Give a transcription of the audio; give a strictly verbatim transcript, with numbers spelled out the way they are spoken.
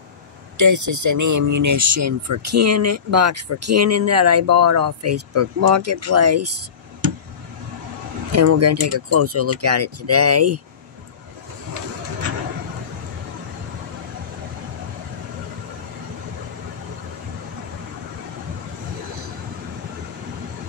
This is an ammunition for cannon box for cannon that I bought off Facebook Marketplace. And we're gonna take a closer look at it today.